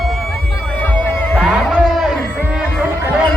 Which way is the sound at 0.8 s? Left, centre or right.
Left.